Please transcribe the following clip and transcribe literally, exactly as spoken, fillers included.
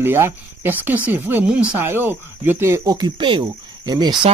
A, èske se vre moun sa yo, yo te okipe yo? Ebyen sa.